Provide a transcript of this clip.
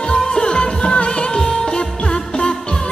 เก็บผักตัด